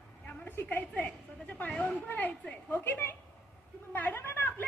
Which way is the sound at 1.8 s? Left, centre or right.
Left.